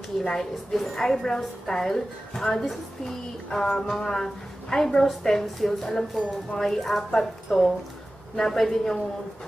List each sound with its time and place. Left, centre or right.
0.2 s a woman's voice: centre
3.5 s music: centre
3.9 s a woman's voice: centre